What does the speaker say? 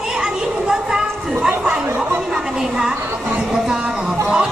อันนี้คุณต้นจ้างถือป้ายไฟหรือว่าเขามีมากันเองคะ จริงๆก็จ้างอะครับ